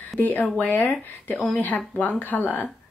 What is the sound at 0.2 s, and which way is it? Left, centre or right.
Speech, left.